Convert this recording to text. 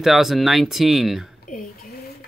2019. AK.